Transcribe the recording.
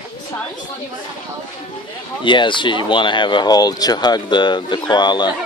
Yes, you want to have a hold to hug the koala.